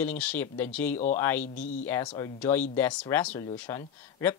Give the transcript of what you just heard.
Ship, the JOIDES or JOIDES Resolution,